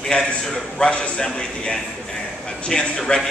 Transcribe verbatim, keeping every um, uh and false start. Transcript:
We had this sort of rush assembly at the end and a chance to recognize.